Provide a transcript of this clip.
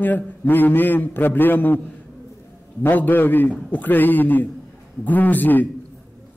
Мы имеем проблему в Молдове, Украине, Грузии.